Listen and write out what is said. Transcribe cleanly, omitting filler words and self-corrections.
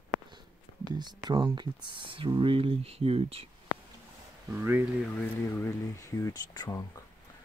This trunk, it's really huge. Really, really, really huge trunk.